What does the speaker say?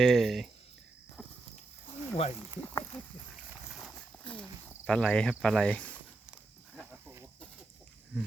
ไหว ปลาไหลครับปลาไหล